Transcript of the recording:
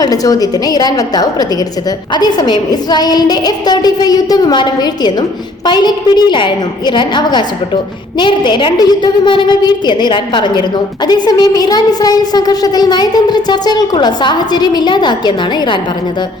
ചോദ്യത്തിന് ഇറാൻ വക്താവ് പ്രതികരിച്ചത്. അതേസമയം ഇസ്രായേലിന്റെ F-35 യുദ്ധവിമാനം വീഴ്ത്തിയെന്നും പൈലറ്റ് പിടിയിലായെന്നും ഇറാൻ അവകാശപ്പെട്ടു. നേരത്തെ 2 യുദ്ധവിമാനങ്ങൾ വീഴ്ത്തിയെന്ന് ഇറാൻ പറഞ്ഞിരുന്നു. അതേസമയം ഇറാൻ ഇസ്രായേൽ സംഘർഷത്തിൽ നയതന്ത്ര ചർച്ചകൾക്കുള്ള സാഹചര്യം ഇല്ലാതാക്കിയെന്നാണ് ഇറാൻ പറഞ്ഞത്.